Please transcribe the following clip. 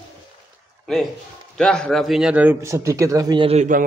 Nih, dah reviewnya dari sedikit reviewnya dari Bang.